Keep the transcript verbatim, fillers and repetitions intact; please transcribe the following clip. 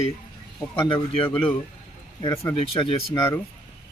ఒప్పంద ఉద్యోగులు నిరసన దీక్ష చేస్తున్నారు.